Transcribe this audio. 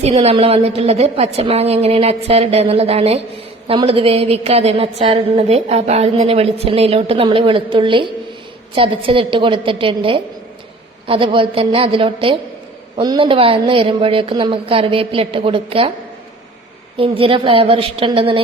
ഇന്ന് നമ്മൾ വന്നിട്ടുള്ളത് പച്ചമാങ്ങ എങ്ങനെയാണ് അച്ചാറിടുക എന്നുള്ളതാണ്. നമ്മളിത് വേവിക്കാതെയാണ് അച്ചാറിടുന്നത്. അപ്പോൾ ആദ്യം തന്നെ വെളിച്ചെണ്ണയിലോട്ട് നമ്മൾ വെളുത്തുള്ളി ചതച്ചതിട്ട് കൊടുത്തിട്ടുണ്ട്. അതുപോലെ തന്നെ അതിലോട്ട് ഒന്നുണ്ട് വഴന്ന് വരുമ്പോഴേക്കും നമുക്ക് കറിവേപ്പിലിട്ട് കൊടുക്കുക. ഇഞ്ചിയുടെ ഫ്ലേവർ ഇഷ്ടമുണ്ടെന്നുണ്ടെങ്കിൽ.